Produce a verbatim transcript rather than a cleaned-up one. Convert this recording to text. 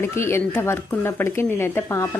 ఎంత వర్క్ ఉన్నప్పటికీ నేనైతే పాప.